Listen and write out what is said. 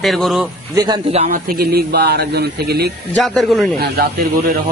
গরু যেখান থেকে আমার থেকে লিখ বা আরেকজনের থেকে লিখ, জাতের গরু নেই। হ্যাঁ, জাতের গরু।